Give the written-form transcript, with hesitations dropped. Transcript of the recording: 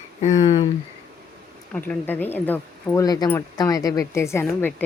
అట్లుంటుంది. ఏదో పూలు అయితే మొత్తం అయితే పెట్టేశాను.